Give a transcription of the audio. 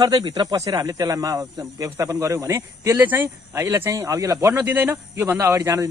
भित्र पसेर हामीले त्यसलाई व्यवस्थापन गर्यौँ भने त्यसले चाहिँ यसलाई बढ्न दिँदैन, योभन्दा अगाडि जान।